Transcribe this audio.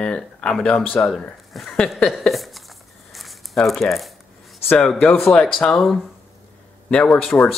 And I'm a dumb Southerner. Okay. So GoFlex Home, network storage